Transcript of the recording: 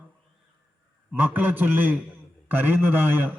മക്കളെ ചൊല്ലി കരയുന്നതായ.